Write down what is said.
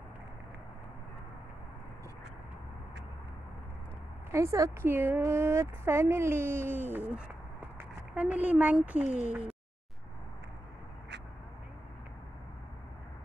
Ay, so cute. Family. Family monkey.